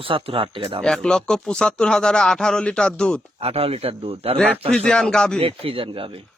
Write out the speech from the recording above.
75,000 টাকা দাম। 1,75,000-এ 18 লিটার দুধ। 18 লিটার দুধ। রেড ফ্রিজিয়ান গাভী। রেড ফ্রিজিয়ান গাভী।